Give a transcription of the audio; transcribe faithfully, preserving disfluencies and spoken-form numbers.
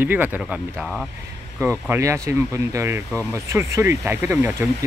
비가 들어갑니다. 그 관리하신 분들 그 뭐 수술이 다 있거든요. 전기.